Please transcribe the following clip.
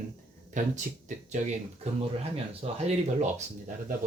변칙적인 근무를 하면서 할 일이 별로 없습니다. 그러다.